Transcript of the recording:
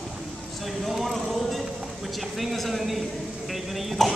So you don't want to hold it with your fingers underneath. Okay, you're going to either